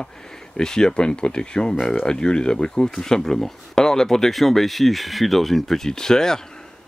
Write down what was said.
Et s'il n'y a pas une protection, ben, adieu les abricots, tout simplement. Alors la protection, ben, ici je suis dans une petite serre.